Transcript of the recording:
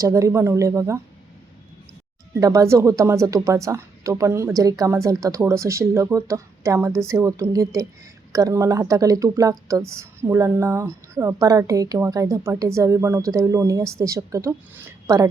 घरी बनवले बघा. डबा जो होता माझा तुपाचा तो पण म्हणजे रिकामा झाला होता, थोडंसं शिल्लक होतं, त्यामध्येच हे ओतून घेते, कारण मला हाताखाली तूप लागतंच. मुलांना पराठे किंवा काही धपाटे ज्यावेळी बनवतो त्यावेळी लोणी असते शक्यतो. पराठे.